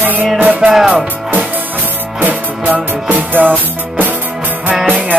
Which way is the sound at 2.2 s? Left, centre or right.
Right.